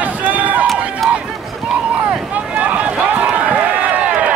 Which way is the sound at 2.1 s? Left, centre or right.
Right.